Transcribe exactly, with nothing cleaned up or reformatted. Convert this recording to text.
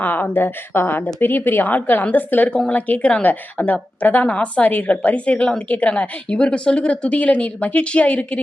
அந்த அந்த பெரிய பெரிய ஆட்கள் அந்தஸ்துல இருக்கவங்கலாம் கேட்குறாங்க. அந்த பிரதான ஆசாரியர்கள் பரிசேயர்கள்லாம் வந்து கேட்குறாங்க, இவர்கள் சொல்லுகிற துதியில நீர் மகிழ்ச்சியா இருக்கிறீர்.